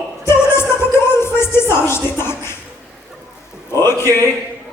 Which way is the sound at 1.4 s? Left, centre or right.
Left.